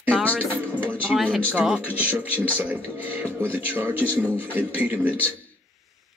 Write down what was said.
Far as I had got. Through a construction site where the charges move impediments.